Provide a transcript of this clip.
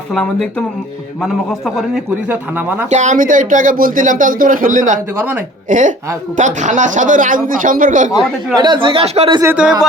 আসসালাম তো মানে মুখস্থ করিনি করিছে থানা মানা। কে আমি তো একটু আগে বলছিলাম, তা তো তোমরা শুনলি না। রাজনীতি করবা নাই? এ? তা থানার সাথে রাজনীতি সম্পর্ক কি? এটা জিজ্ঞাসা করেছি তুমি।